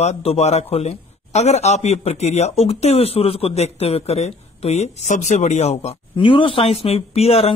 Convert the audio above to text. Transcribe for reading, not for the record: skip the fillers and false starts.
बाद दोबारा खोलें। अगर आप ये प्रक्रिया उगते हुए सूरज को देखते हुए करें तो ये सबसे बढ़िया होगा। न्यूरोसाइंस में भी पीला रंग।